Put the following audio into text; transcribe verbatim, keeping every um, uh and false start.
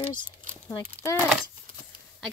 Like that. I